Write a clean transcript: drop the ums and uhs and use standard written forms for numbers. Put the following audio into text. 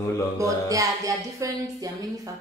No longer. But there are many factors.